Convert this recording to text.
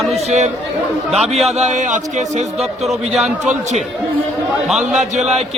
মানুষের দাবি আদায়ে আজকে সেচ দপ্তর অভিযান চলছে। মালদা জেলায়।